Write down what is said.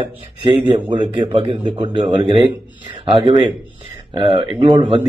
செய்தியை உங்களுக்கு பகிர்ந்து கொண்டு வருகிறேன். ஆகவே எங்களோடு வந்து.